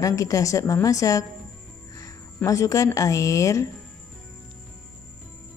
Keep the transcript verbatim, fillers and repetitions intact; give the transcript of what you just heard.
Sekarang kita siap memasak. Masukkan air.